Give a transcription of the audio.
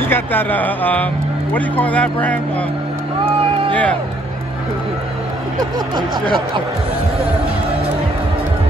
You got that, what do you call that, Bram? Yeah.